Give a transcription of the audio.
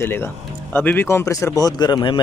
चलेगा। अभी भी कंप्रेसर बहुत गर्म है। मैं